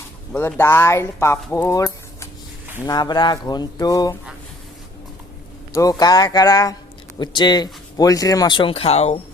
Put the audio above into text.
বলো ডাল, পাঁপড়, নাবড়া, ঘন্ট। তো কারা কারা হচ্ছে পোলট্রির মাংস খাও?